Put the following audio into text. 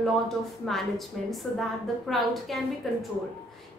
Lot of management so that the crowd can be controlled.